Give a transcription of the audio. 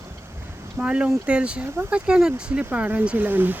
Mga long tail siya. Bakit kaya nagsiliparan sila ano?